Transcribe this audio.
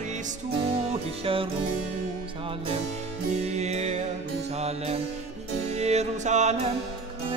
Drehst du dich, Jerusalem, Jerusalem, Jerusalem.